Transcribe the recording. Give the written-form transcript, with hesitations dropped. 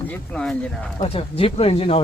જીપનો engine આવે. અચ્છા, જીપનું engine આવે.